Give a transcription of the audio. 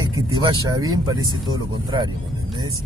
Que te vaya bien, parece todo lo contrario, ¿me entendés?